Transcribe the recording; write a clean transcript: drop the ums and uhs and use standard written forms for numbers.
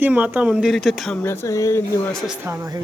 ती माता मंदिर इथे थांबण्याचं हे निवासस्थान आहे.